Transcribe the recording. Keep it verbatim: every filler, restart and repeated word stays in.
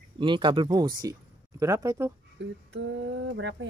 Ini kabel busi. Berapa itu? Itu berapa ya?